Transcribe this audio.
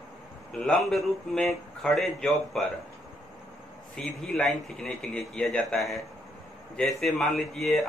लंब रूप में खड़े जॉब पर सीधी लाइन खींचने के लिए किया जाता है। जैसे मान लीजिए।